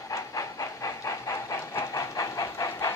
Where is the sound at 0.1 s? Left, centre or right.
Left.